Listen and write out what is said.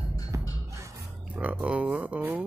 Uh-oh, uh-oh.